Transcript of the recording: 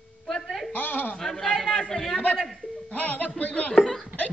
होतंय? हा हा. आणि काय ना असं आम्हाला. हा बघ पहिलवान.